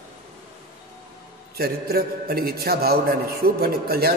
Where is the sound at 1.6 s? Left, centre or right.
Right.